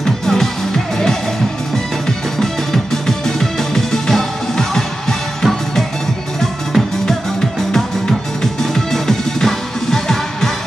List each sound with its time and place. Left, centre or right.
0.0 s music: centre